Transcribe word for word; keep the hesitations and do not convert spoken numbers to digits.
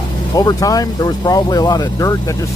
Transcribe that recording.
Over time, there was probably a lot of dirt that just